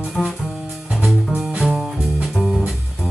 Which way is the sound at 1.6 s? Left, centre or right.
Centre.